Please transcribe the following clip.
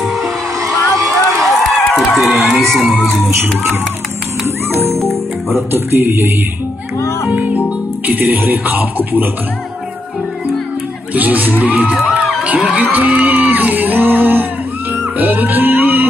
पर तेरे आने से मैंने जीना शुरू किया और अब तकदीर यही है कि तेरे हर एक ख्वाब को पूरा करूं, तुझे जिंदगी दूं, क्योंकि तुम ही हो अब तुम।